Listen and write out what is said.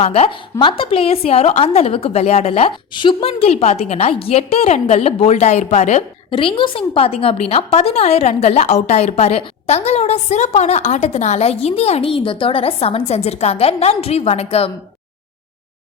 மத்த பிளேயர்ஸ் யாரும் அந்த அளவுக்கு விளையாடல. சுப்மன் கில் பாத்தீங்கன்னா 8 ரன்கள்ல போல்ட் ஆயிருப்பாரு. ரிங்கு சிங் பாத்தீங்க அப்படின்னா 14 ரன்கள்ல அவுட் ஆயிருப்பாரு. தங்களோட சிறப்பான ஆட்டத்தினால இந்திய அணி இந்த தொடரை சமன் செஞ்சிருக்காங்க. நன்றி, வணக்கம்.